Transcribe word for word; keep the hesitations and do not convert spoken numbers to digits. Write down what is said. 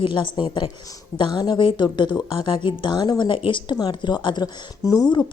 ಇಲ್ಲ ಸ್ನೇಹಿತರೆ. ದಾನವೇ ದೊಡ್ಡದು. ಹಾಗಾಗಿ ದಾನವನ್ನು ಎಷ್ಟು ಮಾಡ್ತೀರೋ ಅದರ ನೂರು.